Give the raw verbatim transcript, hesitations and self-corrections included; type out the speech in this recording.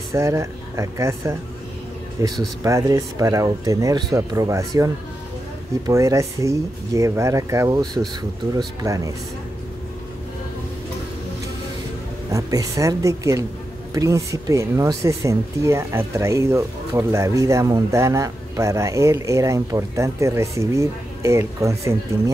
Regresara a casa de sus padres para obtener su aprobación y poder así llevar a cabo sus futuros planes. A pesar de que el príncipe no se sentía atraído por la vida mundana, para él era importante recibir el consentimiento.